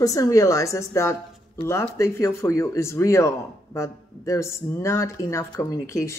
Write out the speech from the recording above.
Person realizes that love they feel for you is real, but there's not enough communication.